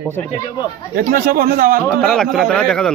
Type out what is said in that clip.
এ, তোমরা সব অন্য যাও। তারা লাগতো না, তারা দেখা যান।